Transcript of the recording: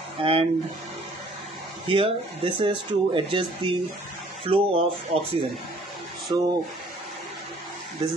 And here this is to adjust the flow of oxygen. So this is